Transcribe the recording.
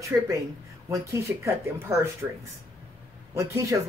Tripping when Keisha cut them purse strings. When Keisha's